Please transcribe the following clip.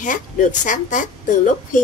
Hát được sáng tác từ lúc khi.